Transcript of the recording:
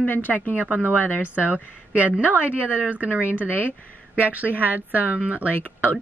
Been checking up on the weather, so we had no idea that it was going to rain today. We actually had some like